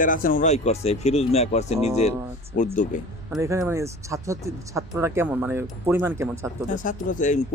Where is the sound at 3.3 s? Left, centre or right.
Centre.